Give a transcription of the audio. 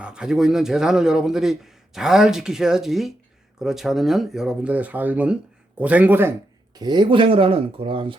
가지고 있는 재산을 여러분들이 잘 지키셔야지, 그렇지 않으면 여러분들의 삶은 고생고생 개고생을 하는 그러한.